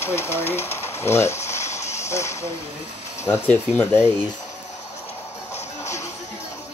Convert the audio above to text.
Week, are you? What? Not till a few more days.